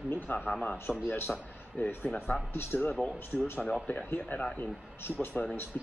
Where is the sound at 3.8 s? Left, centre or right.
Left.